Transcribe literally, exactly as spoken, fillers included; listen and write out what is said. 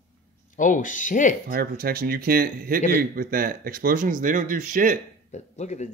Oh, shit. Fire protection. You can't hit Yeah, me but, with that. Explosions, they don't do shit. But look at the